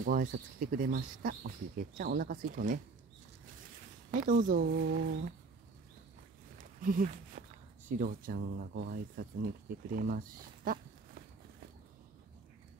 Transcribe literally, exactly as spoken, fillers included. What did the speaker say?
ご挨拶来てくれました。おひげちゃん、お腹すいとね。はい、どうぞ。しろちゃんがご挨拶に来てくれました。